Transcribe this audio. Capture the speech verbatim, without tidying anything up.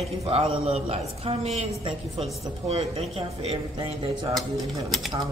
Thank you for all the love, likes, comments. Thank you for the support. Thank y'all for everything that y'all do to help the channel.